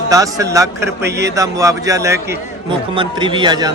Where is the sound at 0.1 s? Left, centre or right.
Centre.